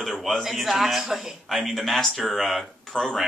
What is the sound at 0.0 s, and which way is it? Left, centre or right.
Speech, centre.